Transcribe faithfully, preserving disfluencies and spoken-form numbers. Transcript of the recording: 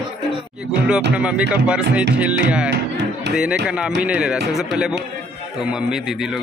ये गोलू अपने मम्मी का पर्स नहीं छीन लिया है, देने का नाम ही नहीं ले रहा है। सबसे पहले वो तो मम्मी दीदी लोग।